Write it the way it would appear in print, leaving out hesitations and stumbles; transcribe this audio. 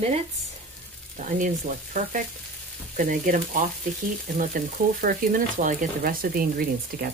Minutes. The onions look perfect. I'm going to get them off the heat and let them cool for a few minutes while I get the rest of the ingredients together.